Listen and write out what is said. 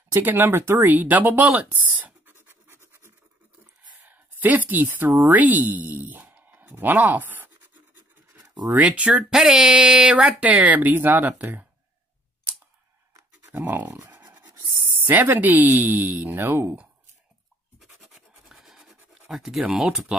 Ticket number 3, double bullets. 53. One off. Richard Petty right there, but he's not up there. Come on. 70. No. I'd like to get a multiplier.